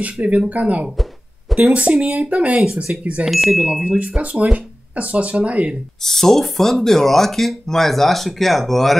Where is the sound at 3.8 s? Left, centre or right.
Centre.